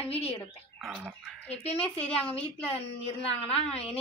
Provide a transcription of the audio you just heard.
Video எடுப்பேன். ஆமாம். எப்பயுமே சரி, அவங்க வீட்டில் இருந்தாங்கன்னா என்னை.